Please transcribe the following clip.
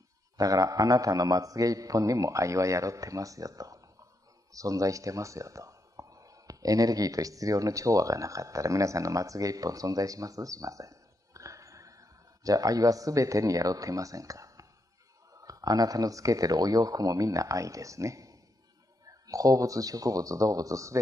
だからあなたのまつげ一本にも愛は宿ってますよと。存在してますよと。エネルギーと質量の調和がなかったら皆さんのまつげ一本存在します？しません。じゃあ愛は全てに宿っていませんか？あなたのつけてるお洋服もみんな愛ですね。鉱物、植物、動物すべ